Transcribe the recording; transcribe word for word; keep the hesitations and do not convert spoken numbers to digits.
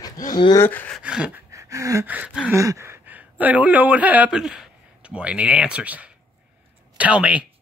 I don't know what happened. That's why I need answers. Tell me.